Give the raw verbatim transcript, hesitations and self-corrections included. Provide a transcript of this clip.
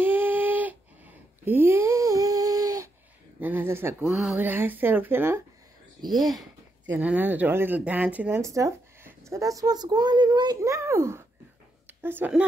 Yeah. Yeah. Nana just like going on with herself, you know. Yeah. So Nana do a little dancing and stuff. So that's what's going on right now. That's what.